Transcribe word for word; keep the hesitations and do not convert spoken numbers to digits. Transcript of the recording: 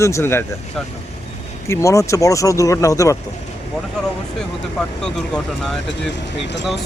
ছিলেন গাড়িতে? চারজন। কি মনে হচ্ছে, বড় সড় দুর্ঘটনা হতে পারতো? বড় সড় অবশ্যই হতে পারতো দুর্ঘটনা। এটা যে এইটা তাও।